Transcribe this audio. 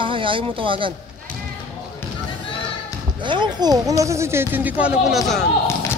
Bahay, ayaw mo tawagan. Ewan ko kung nasaan si Cheche, hindi ko alam kung nasaan.